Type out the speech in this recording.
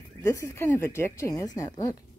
This is kind of addicting, isn't it? Look.